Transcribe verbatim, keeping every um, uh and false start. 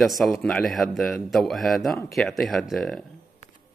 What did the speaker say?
إذا سلطنا عليه هذا الضوء هذا كيعطي هاد.